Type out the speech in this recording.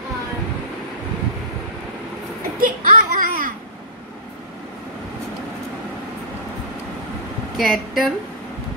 R T I I I. Cattle.